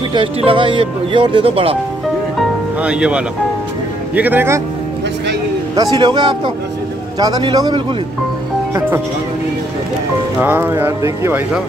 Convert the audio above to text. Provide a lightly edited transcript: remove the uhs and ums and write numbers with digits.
Tasty लगा ये और दे दो बड़ा। हाँ ये वाला। ये कितने का? 10 ही लोगे आप तो, ज़्यादा नहीं लोगे बिल्कुल ही। हाँ यार देखिए भाई साहब।